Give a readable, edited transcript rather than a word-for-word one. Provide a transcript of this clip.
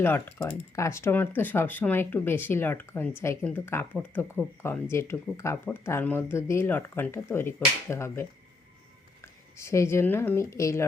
লটকন। কাস্টমার তো সবসময় একটু বেশি লটকন চায়, কিন্তু কাপড় তো খুব কম, যেটুকু কাপড় তার মধ্য দিয়েই লটকনটা তৈরি করতে হবে। সেই জন্য আমি এই।